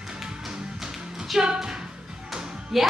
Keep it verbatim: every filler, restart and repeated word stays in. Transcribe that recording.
Jump. Yeah.